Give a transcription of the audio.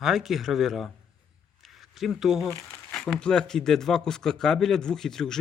Гайки гровера. Крім того, в комплекті йде два куска кабеля 2- і 3.